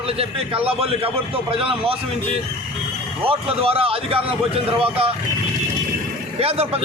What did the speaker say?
చెప్పి కళ్ళబొల్లి కబుర్తో ప్రజలను మోసగించి ఓట్ల ద్వారా అధికారంలోకి వచ్చిన తర్వాత పేద ప్రజ.